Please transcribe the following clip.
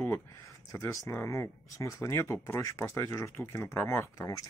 Соответственно, ну, смысла нету, проще поставить уже втулки на промах, потому что